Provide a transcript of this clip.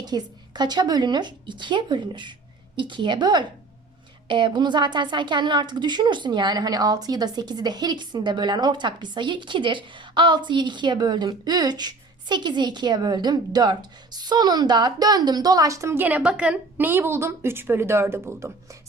8 kaça bölünür? 2'ye bölünür. 2'ye böl. Bunu zaten sen kendin artık düşünürsün yani. Hani 6'yı da 8'i de her ikisini de bölen ortak bir sayı 2'dir. 6'yı 2'ye böldüm 3. 8'i 2'ye böldüm 4. Sonunda döndüm dolaştım gene bakın neyi buldum? 3 bölü 4'ü buldum.